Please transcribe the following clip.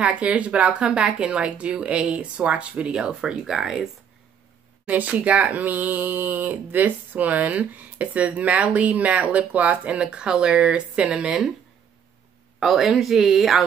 Package, but I'll come back and like do a swatch video for you guys. And she got me this one. It says Madely Matte Lip Gloss in the color Cinnamon. OMG, I'm